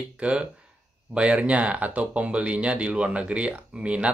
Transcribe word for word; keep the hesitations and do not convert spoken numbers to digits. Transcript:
Ke buyernya atau pembelinya di luar negeri minat.